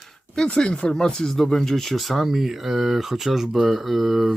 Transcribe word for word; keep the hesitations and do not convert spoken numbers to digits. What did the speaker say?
Więcej informacji zdobędziecie sami, e, chociażby e,